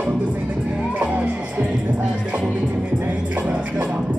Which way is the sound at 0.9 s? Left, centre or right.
Right.